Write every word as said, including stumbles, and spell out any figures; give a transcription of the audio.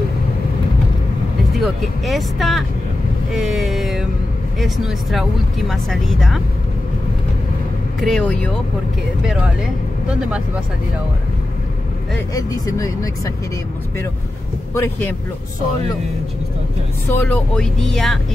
Les digo que esta eh, es nuestra última salida, creo yo, porque, pero Ale, ¿dónde más va a salir ahora? Él, él dice, no, no exageremos, pero, por ejemplo, solo, solo hoy día.